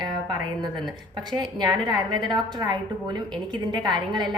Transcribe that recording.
പറയുന്നതെന്ന്. പക്ഷേ ഞാനൊരു ആയുർവേദ ഡോക്ടറായിട്ട് പോലും എനിക്കിതിൻ്റെ കാര്യങ്ങളെല്ലാം